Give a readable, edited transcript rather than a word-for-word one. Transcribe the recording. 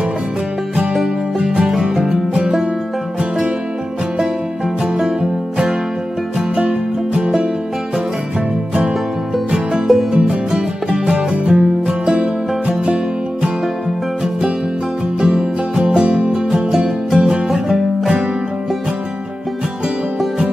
(no speech)